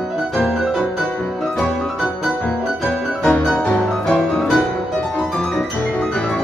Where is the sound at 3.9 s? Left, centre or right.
Centre.